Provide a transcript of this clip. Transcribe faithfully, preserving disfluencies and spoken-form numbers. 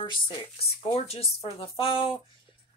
Six. Gorgeous for the fall.